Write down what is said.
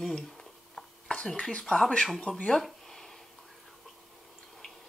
Also den Grießbrei habe ich schon probiert.